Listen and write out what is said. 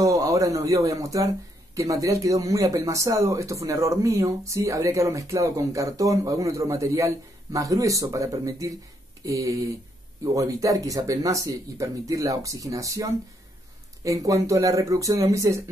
Ahora en los videos voy a mostrar que el material quedó muy apelmazado. Esto fue un error mío, ¿sí? Habría que haberlo mezclado con cartón o algún otro material más grueso para permitir o evitar que se apelmace y permitir la oxigenación. En cuanto a la reproducción de lombrices,